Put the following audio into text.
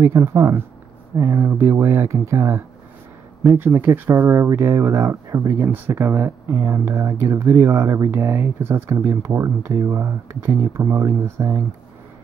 Be kind of fun, and it'll be a way I can kind of mention the Kickstarter every day without everybody getting sick of it, and get a video out every day, because that's going to be important to continue promoting the thing.